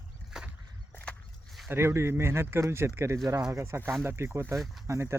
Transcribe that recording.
तर एवढी मेहनत करून शेतकरी जरा हा कसा कांदा पिकवत आहे आणि त्याला.